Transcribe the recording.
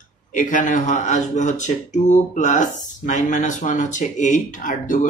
এখানে আসবে হচ্ছে 2 plus 9 minus 1 হচ্ছে 8, 8 দুগুণ।